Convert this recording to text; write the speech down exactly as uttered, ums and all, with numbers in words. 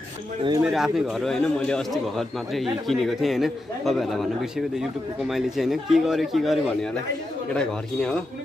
यो मेरो आफ्नै घर हो होइन, मैले अस्ति भर्खर मात्रै किनेको थिएँ होइन। तपाईँहरूलाई भन्न बिर्सेको त्यो युट्युबको कमाइले चाहिँ होइन के गर्यो के गर्यो भन्ने होला, एउटा घर किने हो।